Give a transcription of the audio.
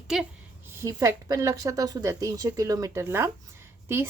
ठीक आहे, ही फॅक्ट पण लक्षात असू द्या. 300 किलोमीटरला 30.